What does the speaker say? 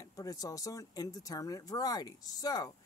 But it's also an indeterminate variety. So,